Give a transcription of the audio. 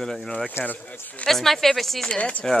You know, that kind of thing. That's my favorite season. Yeah.